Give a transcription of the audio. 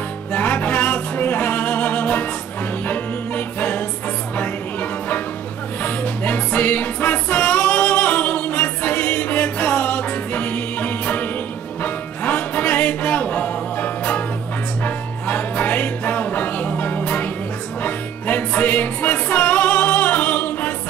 Thy power throughout the universe displayed. Then sings my soul, my Savior God, to thee. How great thou art, how great thou art. Then sings my soul, my